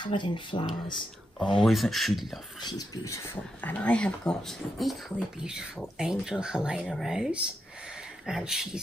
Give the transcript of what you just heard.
Covered in flowers. Oh, isn't she lovely? She's beautiful. And I have got the equally beautiful Angel Helena Rose, and she's